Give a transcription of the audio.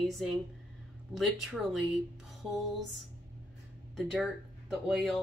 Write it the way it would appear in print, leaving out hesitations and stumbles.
Amazing. Literally pulls the dirt, the oil.